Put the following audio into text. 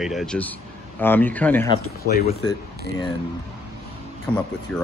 Edges. You kind of have to play with it and come up with your